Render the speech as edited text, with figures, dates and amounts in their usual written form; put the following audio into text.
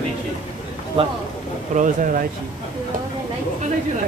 Frozen lychee.